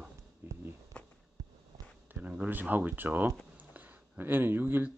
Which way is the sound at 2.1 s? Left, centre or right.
Centre.